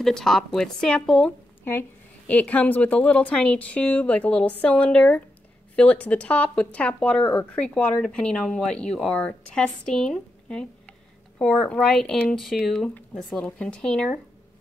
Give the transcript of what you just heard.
The top with sample, okay? It comes with a little tiny tube, like a little cylinder. Fill it to the top with tap water or creek water, depending on what you are testing, okay? Pour it right into this little container.